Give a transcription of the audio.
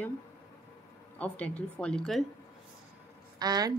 Of dental follicle and